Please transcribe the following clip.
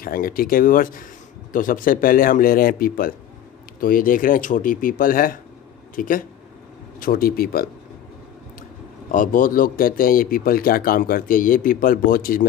दिखाएंगे। ठीक है व्यूअर्स, तो सबसे पहले हम ले रहे हैं पीपल। तो ये देख रहे हैं छोटी पीपल है, ठीक है, छोटी पीपल। और बहुत लोग कहते हैं ये पीपल क्या काम करती है। ये पीपल बहुत चीज़ में।